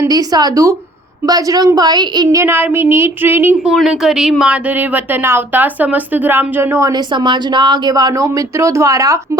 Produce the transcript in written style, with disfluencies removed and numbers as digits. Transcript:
સાધુ બજરંગભાઈ Indian આર્મીની training પૂર્ણ કરી માદરે વતન આવતા સમસ્ત ગ્રામજનો અને સમાજના આગેવાનો, મિત્રો દ્વારા.